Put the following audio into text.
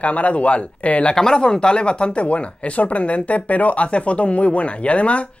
Cámara dual. La cámara frontal es bastante buena, es sorprendente, pero hace fotos muy buenas y además